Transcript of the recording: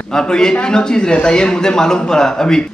हाँ, तो ये तीनों चीज रहता है, ये मुझे मालूम पड़ा अभी।